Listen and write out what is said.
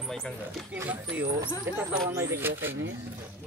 いきますよ。餌触らないでくださいね。